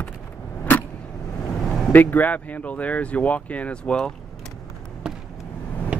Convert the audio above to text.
Big grab handle there as you walk in as well.